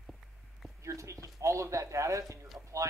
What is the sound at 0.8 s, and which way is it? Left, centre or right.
Speech, right.